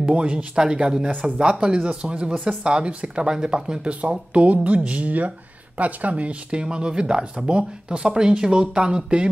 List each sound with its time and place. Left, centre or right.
0.0 s speech: right
0.8 s speech: centre
4.1 s speech: right
5.8 s speech: right
6.6 s speech: right